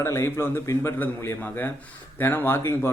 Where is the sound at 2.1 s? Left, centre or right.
Left.